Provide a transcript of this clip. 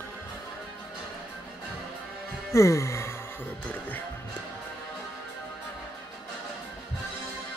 Pardon.